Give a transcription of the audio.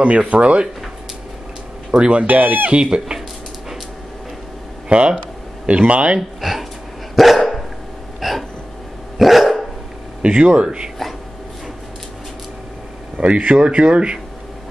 Want me to throw it? Or do you want Dad to keep it? Huh? Is mine? Is yours? Are you sure it's yours?